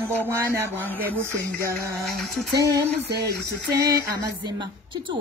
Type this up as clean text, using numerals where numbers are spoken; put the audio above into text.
Obwana bwange bufa enjala. Tute muzeeyi, tute amazima. Kituufu.